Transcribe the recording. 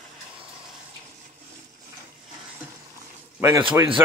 Making sweet and sour.